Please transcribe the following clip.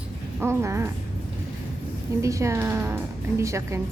Oo nga. Hindi siya.